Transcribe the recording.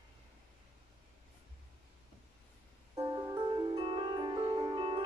(no speech)